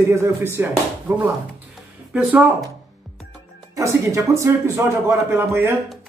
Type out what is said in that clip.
Aí oficiais. Vamos lá. Pessoal, é o seguinte, aconteceu um episódio agora pela manhã.